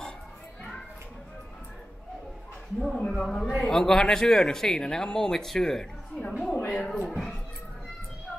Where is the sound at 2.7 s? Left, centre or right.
Centre.